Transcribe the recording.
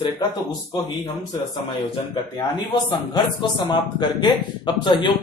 का, तो उसको ही हम समायोजन करते हैं, यानी वो संघर्ष को समाप्त करके अब सहयोग।